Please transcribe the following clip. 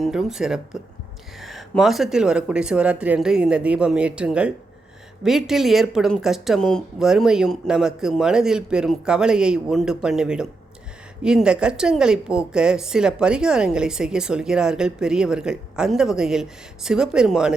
என்றும் சிறப்பு. மாசத்தில் வரக்கூடிய சிவராத்திரி அன்று இந்த தீபம் ஏற்றுங்கள். வீட்டில் ஏற்படும் கஷ்டமும் வறுமையும் நமக்கு மனதில் பெரும் கவலையை உண்டு பண்ணிவிடும். இந்த கஷ்டங்களை போக்க சில பரிகாரங்களை செய்ய சொல்கிறார்கள் பெரியவர்கள். அந்த வகையில் சிவபெருமானுக்கு.